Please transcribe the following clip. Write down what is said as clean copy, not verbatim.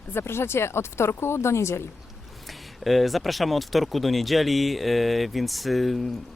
Zapraszacie od wtorku do niedzieli. Zapraszamy od wtorku do niedzieli, więc.